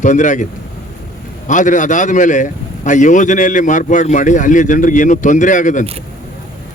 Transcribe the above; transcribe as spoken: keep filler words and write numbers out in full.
ತೊಂದರೆ ಆಗಿತ್ತು. ಆದರೆ ಅದಾದ ಮೇಲೆ ಆ ಯೋಜನೆಯಲ್ಲಿ ಮಾರ್ಪಾಡು ಮಾಡಿ ಅಲ್ಲಿ ಜನರಿಗೆ ಏನೂ ತೊಂದರೆ ಆಗದಂತೆ.